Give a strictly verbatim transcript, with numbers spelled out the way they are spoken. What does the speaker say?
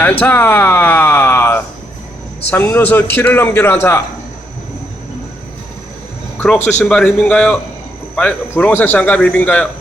안타. 삼루수 키를 넘기는 안타. 크록스 신발의 힘인가요? 빨, 분홍색 장갑의 힘인가요?